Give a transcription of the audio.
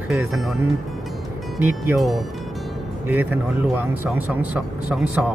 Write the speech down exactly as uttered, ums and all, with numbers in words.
คือถนน นิตโย หรือถนนหลวงสองสองสองสอง